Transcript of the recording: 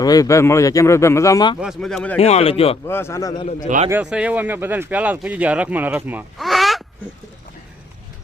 રોહિતભાઈ મળી જાય. કેમ રોહિતભાઈ, મજામાં? બસ મજા મજા. શું હાલે કયો? બસ આનંદ આનંદ છે. લાગે છે એવું અમે બધાને પહેલા જ પૂજી ગયા હરખમાં ને હરખમાં.